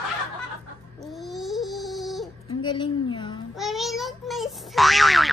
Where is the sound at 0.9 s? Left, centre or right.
Centre.